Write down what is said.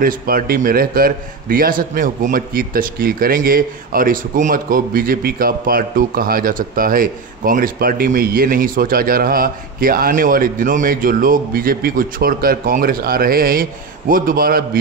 Congress party में रहकर रियासत में हुकूमत की तश्कील करेंगे और इस हुकूमत को बीजेपी का पार्ट 2 कहा जा सकता है। कांग्रेस पार्टी में ये नहीं सोचा जा रहा कि आने वाले दिनों में जो लोग बीजेपी को छोड़कर कांग्रेस आ रहे हैं वो दोबारा।